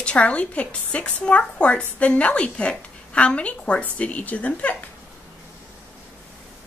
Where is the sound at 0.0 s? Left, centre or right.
Centre.